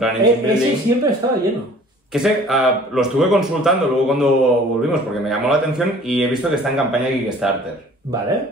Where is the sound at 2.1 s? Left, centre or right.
Centre.